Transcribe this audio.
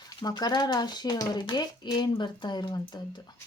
ಮಕರ ರಾಶಿಯವರಿಗೆ ಏನು ಬರ್ತಾ ಇರುವಂಥದ್ದು?